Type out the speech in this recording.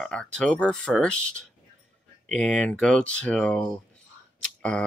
October 1st and go till